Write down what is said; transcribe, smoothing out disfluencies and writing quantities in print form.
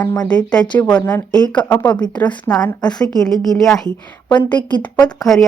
मध्ये त्याचे वर्णन एक अपवित्र स्नान असे केले गेले आहे. पण ते कितपत खरे?